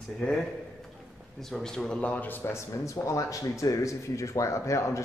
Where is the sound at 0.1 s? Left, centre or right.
Centre.